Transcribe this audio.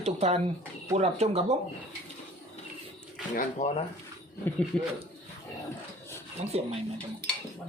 ทุกท่านผู้รับชมครับผม งานพอนะ ต้องเสียบใหม่ไหมกัน